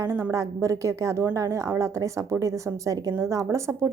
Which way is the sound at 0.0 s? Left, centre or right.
Right.